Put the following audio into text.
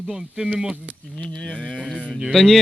Ти не можеш. Ні, ні, я не поїду, ні. Та ні.